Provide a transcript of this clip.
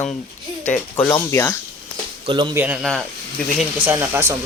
Yung Columbia. Columbia na bibilhin ko sana kaso.